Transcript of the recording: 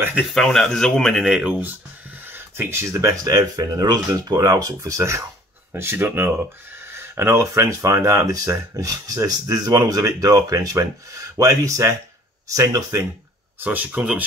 They found out there's a woman in it who's thinks she's the best at everything, and her husband's put her house up for sale, and she don't know. And all her friends find out, and they say, and she says, there's one who's a bit dopey, and she went, whatever you say, say nothing. So she comes up and